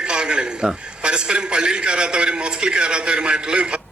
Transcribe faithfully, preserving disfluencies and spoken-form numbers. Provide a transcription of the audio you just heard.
വിഭാഗങ്ങളിലുണ്ട്. പരസ്പരം പള്ളിയിൽ കയറാത്തവരും മോസ്കിൽ കയറാത്തവരുമായിട്ടുള്ള.